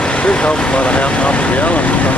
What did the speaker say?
Should help about a half gallon.